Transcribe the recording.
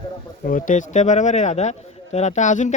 हो, तेच ते बरोबर आहे दादा. तर आता अजून काय?